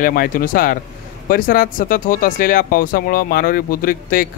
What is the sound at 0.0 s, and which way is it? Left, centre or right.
Speech, left.